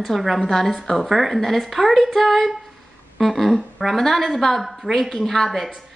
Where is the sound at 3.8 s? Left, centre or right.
Centre.